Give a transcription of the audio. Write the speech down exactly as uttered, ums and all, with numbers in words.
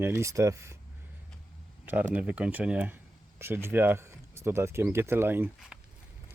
Listew, czarne wykończenie przy drzwiach z dodatkiem G T Line.